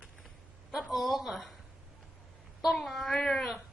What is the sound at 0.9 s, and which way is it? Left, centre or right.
Speech, centre.